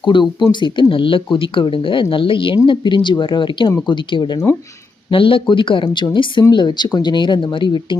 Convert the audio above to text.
கூட உப்பும் சேர்த்து நல்லா கொதிக்க விடுங்க. நல்லா எண்ணெய் பிரிஞ்சு வர்ற வரைக்கும் நம்ம கொதிக்க விடணும். நல்லா கொதிக்க ஆரம்பித்தோடனே சிம்மில் வச்சு கொஞ்சம் நேரம் அந்த மாதிரி விட்டிங்க.